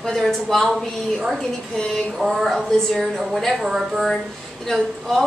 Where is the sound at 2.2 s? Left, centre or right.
Centre.